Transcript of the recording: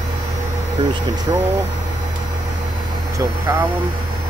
Cruise control, tilt column.